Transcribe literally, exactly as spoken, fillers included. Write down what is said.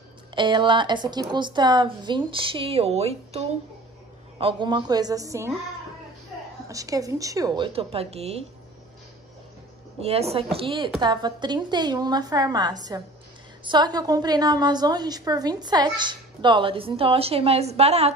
Ela, essa aqui custa vinte e oito, alguma coisa assim. Acho que é vinte e oito eu paguei. E essa aqui tava trinta e um na farmácia. Só que eu comprei na Amazon, gente, por vinte e sete dólares. Então eu achei mais barato.